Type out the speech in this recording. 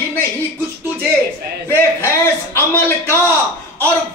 नहीं कुछ तुझे बेफैज़ अमल का, और।